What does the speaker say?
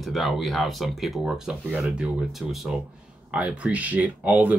To that, we have some paperwork stuff we got to deal with too. So I appreciate all the